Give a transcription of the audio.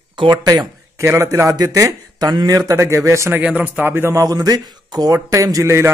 കോട്ടയം. കേരളത്തിലെ ആദ്യത്തെ തണ്ണീർത്തട ഗവേഷണ കേന്ദ്രം സ്ഥാപിതമാകുന്നത് കോട്ടയം ജില്ലയിലാണ്.